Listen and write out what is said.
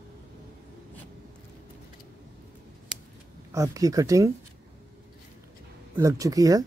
आपकी कटिंग लग चुकी है।